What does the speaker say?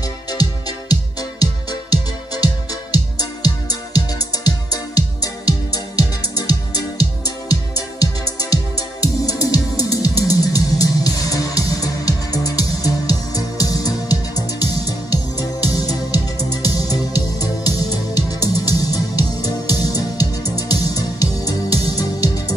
(no speech)